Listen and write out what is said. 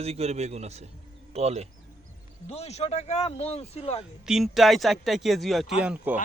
KG করে বেগুন আছে তলে। 200 টাকা মন ছিল আগে। 3টায় 4টায় কেজি হয়, তুই আন ক।